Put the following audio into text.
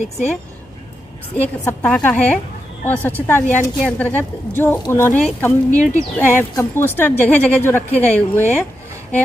से एक सप्ताह का है और स्वच्छता अभियान के अंतर्गत जो उन्होंने कम्युनिटी कंपोस्टर जगह जगह जो रखे गए हुए हैं।